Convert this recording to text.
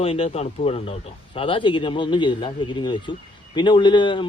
അതിന്റെ തണുപ്പ് ഇവിടെ ഉണ്ടാവും കേട്ടോ. സാധാ ചകിരി നമ്മളൊന്നും ചെയ്തില്ല, ചകിരി ഇങ്ങനെ വെച്ചു. പിന്നെ ഉള്ളിൽ.